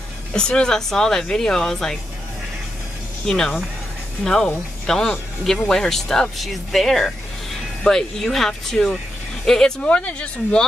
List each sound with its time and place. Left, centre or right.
0.3 s speech: centre
3.3 s speech: centre